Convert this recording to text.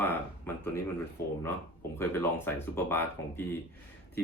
มันตัวนี้มันเป็นโฟมเนาะผมเคยไปลองใส่Superblast ของพี่ที่